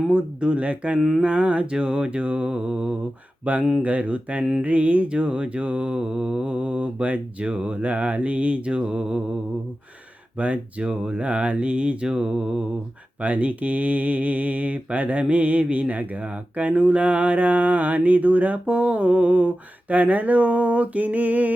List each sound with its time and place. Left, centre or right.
0.1 s speech: right
1.2 s mantra: right
1.7 s speech: right
3.4 s mantra: right
4.6 s speech: right
6.0 s mantra: right
6.4 s mantra: right
10.3 s speech: right
12.0 s mantra: right
13.2 s speech: right
18.6 s mantra: right
20.0 s speech: right